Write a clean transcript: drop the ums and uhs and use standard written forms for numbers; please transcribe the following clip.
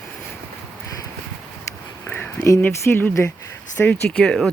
І не всі люди стають тільки.